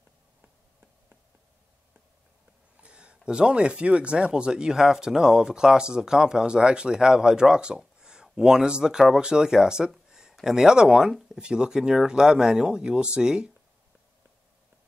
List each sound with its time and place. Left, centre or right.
2.8 s speech: right